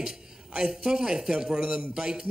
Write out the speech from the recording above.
I thought I felt one of them bite me.